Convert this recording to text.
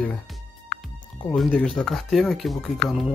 Coloco o endereço da carteira, aqui eu vou clicar no